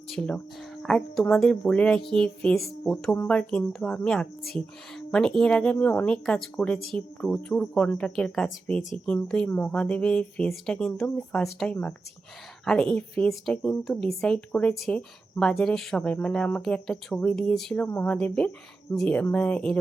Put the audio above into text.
ছিল। আর তোমাদের বলে রাখি, এই ফেস প্রথমবার কিন্তু আমি আঁকছি। মানে এর আগে আমি অনেক কাজ করেছি, প্রচুর কন্ট্রাক্টের কাজ পেয়েছি, কিন্তু এই মহাদেবের এই ফেসটা কিন্তু আমি ফার্স্ট টাইম আঁকছি। আর এই ফেসটা কিন্তু ডিসাইড করেছে বাজারের সবাই, মানে আমাকে একটা ছবি দিয়েছিল মহাদেবের, যে মানে।